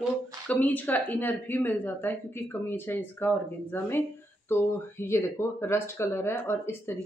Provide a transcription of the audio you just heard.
कमीज का इनर भी मिल जाता है क्योंकि कमीज है इसका ऑर्गेन्जा में। तो ये देखो रस्ट कलर है और इस तरीके।